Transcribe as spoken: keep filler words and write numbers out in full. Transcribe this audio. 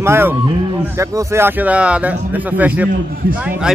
Ismael, o que é que você acha da, da, dessa festa aí?